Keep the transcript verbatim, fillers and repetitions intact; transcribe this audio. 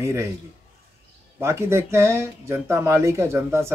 नहीं रहेगी। बाकी देखते हैं, जनता मालिक है, जनता।